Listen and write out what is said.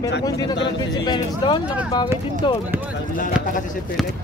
Pero kung hindi nag-graduate si Felix doon, laking bagay din doon. Lalata kasi si Felix.